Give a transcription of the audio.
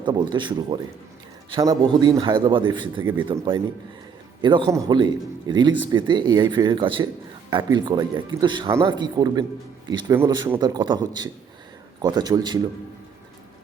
বলতে শুরু করে। সানা বহুদিন হায়দ্রাবাদ এফসি থেকে বেতন পায়নি। এরকম হলে রিলিজ পেতে এআইএফএফ এর কাছে অ্যাপিল করা যায়, কিন্তু সানা কি করবেন? ইস্টবেঙ্গলের সঙ্গে তার কথা হচ্ছে, কথা চলছিল।